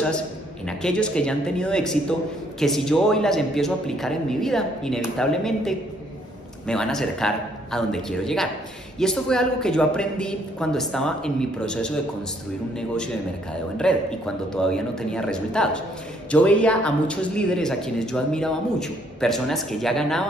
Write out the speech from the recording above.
En aquellos que ya han tenido éxito, que si yo hoy las empiezo a aplicar en mi vida, inevitablemente me van a acercar a donde quiero llegar. Y esto fue algo que yo aprendí cuando estaba en mi proceso de construir un negocio de mercadeo en red y cuando todavía no tenía resultados. Yo veía a muchos líderes a quienes yo admiraba mucho, personas que ya ganaban